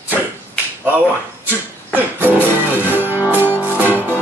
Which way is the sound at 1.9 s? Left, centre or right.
Right.